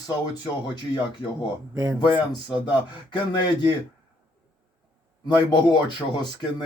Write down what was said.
Оцього, чи як його? Венса. Венса, да. Кеннеді, наймолодшого з Кеннеді.